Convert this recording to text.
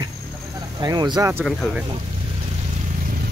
Eng emaw zat chu kan khalh ve hman.